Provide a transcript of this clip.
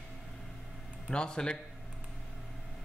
Now select